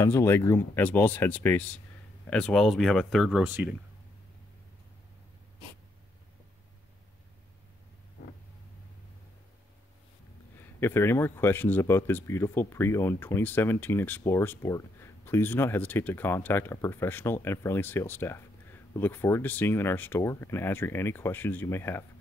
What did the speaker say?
Tons of legroom as well as headspace, as well as we have a third row seating. If there are any more questions about this beautiful pre-owned 2017 Explorer Sport, please do not hesitate to contact our professional and friendly sales staff. We look forward to seeing you in our store and answering any questions you may have.